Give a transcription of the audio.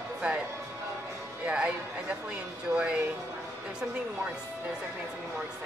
But yeah, I definitely enjoy. There's definitely something more exciting.